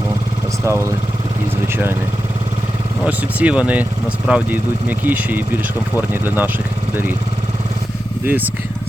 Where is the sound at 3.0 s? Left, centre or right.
Centre.